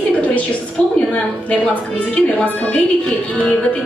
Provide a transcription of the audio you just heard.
Которая сейчас исполнена на ирландском языке, на ирландском гелике, и в этой